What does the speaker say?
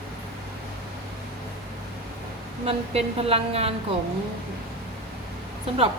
มันเป็นพลังงานของ สำหรับ